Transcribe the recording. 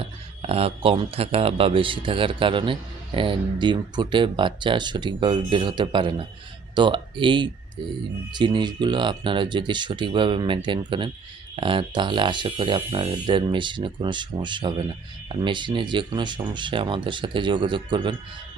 কম থাকা বা বেশি থাকার কারণে ডিম ফুটে বাচ্চা সঠিকভাবে বের হতে পারে না। তো এই জিনিসগুলো আপনারা যদি সঠিকভাবে মেনটেন করেন, তাহলে আশা করি আপনাদের মেশিনে কোনো সমস্যা হবে না। আর মেশিনে যে কোনো সমস্যায় আমাদের সাথে যোগাযোগ করবেন।